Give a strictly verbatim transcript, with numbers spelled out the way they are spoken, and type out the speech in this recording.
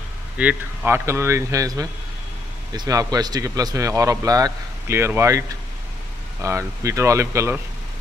Eight आठ colour range है इसमें। इसमें आपको एच टी के प्लस में और black, clear white and Peter olive colour.